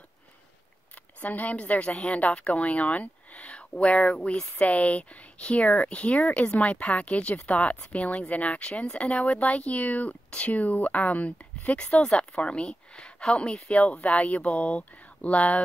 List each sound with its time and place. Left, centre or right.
1.2 s speech: left